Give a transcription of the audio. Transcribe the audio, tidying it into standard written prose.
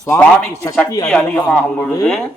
சுவாமிக்கு சக்தி அதிகமாகும் பொழுது.